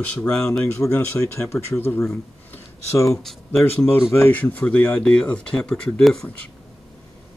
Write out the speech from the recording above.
Surroundings, we're going to say temperature of the room. So there's the motivation for the idea of temperature difference.